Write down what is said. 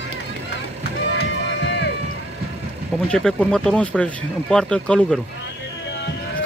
Vom începe cu următorul 11, în poartă Călugăru.